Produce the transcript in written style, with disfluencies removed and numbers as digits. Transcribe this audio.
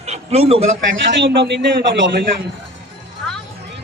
ลูกหนูกำลังแปลงร่าง ดมดมนิดนึง ดมดมนิดนึง